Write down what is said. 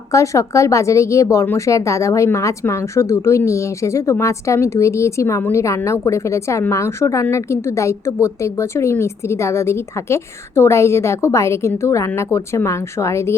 সকাল সকাল বাজারে গিয়ে বর্মশাই আর দাদাভাই মাছ মাংস দুটোই নিয়ে এসেছে। তো মাছটা আমি ধুয়ে দিয়েছি, মামুনি রান্নাও করে ফেলেছে। আর মাংস রান্নার কিন্তু দায়িত্ব প্রত্যেক বছর এই মিস্ত্রি দাদাদেরই থাকে। তো ওরা এই যে দেখো বাইরে কিন্তু রান্না করছে মাংস, আর এদিকে।